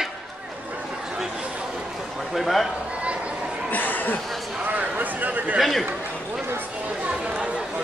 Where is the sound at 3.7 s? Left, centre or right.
Left.